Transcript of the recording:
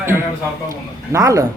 2,500 ರೂಪಾಯಿ ಒಂದು. ನಾಲ್.